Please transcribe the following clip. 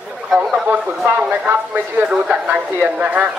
ของตำบลขุนซ่องนะครับ ไม่เชื่อดูจากนางเทียนนะฮะ